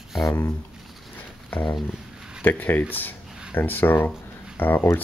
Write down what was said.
decades. And so